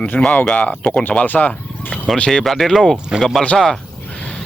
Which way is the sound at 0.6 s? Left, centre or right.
Left.